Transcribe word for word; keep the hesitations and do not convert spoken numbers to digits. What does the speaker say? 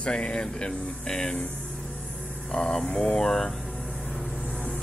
Sand and, and uh, more.